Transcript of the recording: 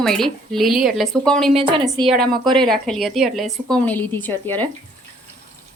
મળી લીલી, એટલે સુકવણી મેં છે ને શિયાળામાં કરી રાખેલી હતી, એટલે સુકવણી લીધી છે અત્યારે.